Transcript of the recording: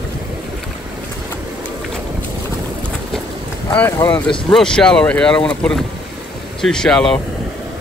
All right, hold on. It's real shallow right here. I don't want to put them too shallow.